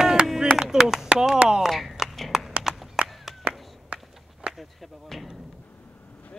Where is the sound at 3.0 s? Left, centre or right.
Centre.